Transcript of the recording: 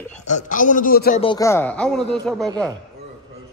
I want to do a turbo car. I want to do a turbo car.